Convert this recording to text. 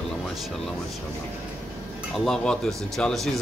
Maşallah maşallah. Allah kuvvet versin. Çalışıyoruz.